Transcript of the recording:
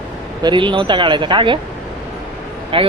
Reel नव्हता काढायचा का ग? काय ग?